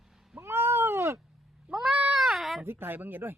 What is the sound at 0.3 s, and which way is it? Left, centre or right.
Cat, right.